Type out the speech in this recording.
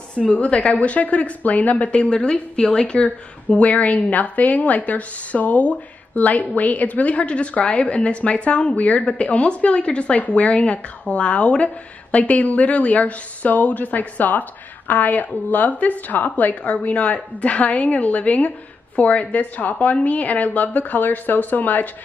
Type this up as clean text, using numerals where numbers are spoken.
Smooth. Like, I wish I could explain them, but they literally feel like you're wearing nothing. Like, they're so lightweight. It's really hard to describe, and this might sound weird, but they almost feel like you're just like wearing a cloud. Like, they literally are so just like soft. I love this top. Like, are we not dying and living for this top on me? And I love the color so, so much.